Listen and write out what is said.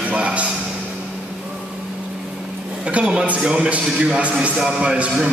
Class. A couple months ago, Mr. DeGue asked me to stop by his room.